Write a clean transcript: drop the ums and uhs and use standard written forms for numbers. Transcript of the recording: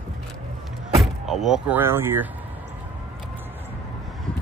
I walk around here.